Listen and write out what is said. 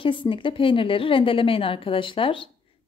Kesinlikle peynirleri rendelemeyin arkadaşlar.